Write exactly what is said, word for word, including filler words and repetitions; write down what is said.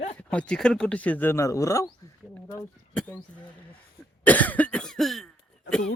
मग चिकन कुठे शिजवणार? उराव. चिकन उराव, चिकन शिजवायचं. तू.